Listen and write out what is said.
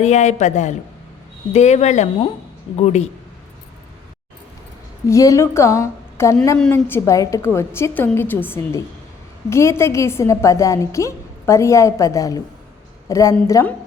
పర్యాయపదాలు: దేవళము, గుడి. ఎలుక కన్నం నుంచి బయటకు వచ్చి తొంగి చూసింది. గీత గీసిన పదానికి పర్యాయపదాలు: రంధ్రం.